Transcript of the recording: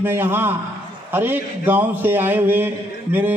मैं यहाँ हर एक गांव से आए हुए मेरे।